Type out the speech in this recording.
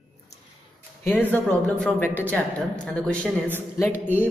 Here is the problem from vector chapter, and the question is, let A